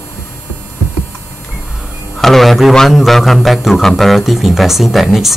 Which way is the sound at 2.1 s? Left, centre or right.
Centre.